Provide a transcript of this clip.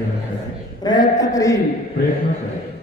प्रयत्न करीन. प्रयत्न करेन.